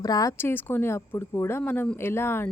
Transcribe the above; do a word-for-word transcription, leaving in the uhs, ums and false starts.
Rap చేసుకునే అప్పుడు కూడా మనం ఎలా.